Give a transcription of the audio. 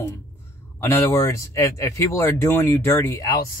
In other words, if people are doing you dirty outside